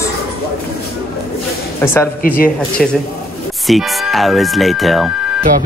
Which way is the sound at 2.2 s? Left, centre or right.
Left.